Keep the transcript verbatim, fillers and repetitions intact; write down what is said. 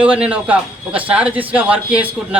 నేను ఒక ఒక స్ట్రాటజిస్ట్గా వర్క్ చేసుకుంటున్నాను.